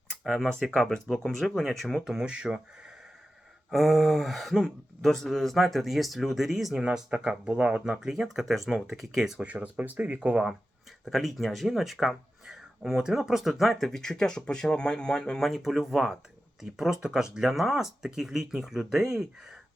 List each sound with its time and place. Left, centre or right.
0.6 s speech: centre
2.0 s speech: centre
3.7 s speech: centre
6.7 s speech: centre
7.9 s speech: centre
9.4 s speech: right
11.0 s speech: centre
15.4 s speech: centre